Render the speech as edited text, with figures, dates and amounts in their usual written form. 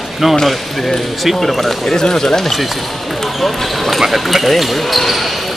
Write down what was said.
No, sí, pero para después. ¿Querés unos Solano? Sí. Está bien, boludo.